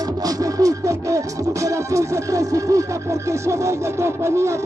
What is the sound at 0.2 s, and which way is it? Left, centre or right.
Music, right.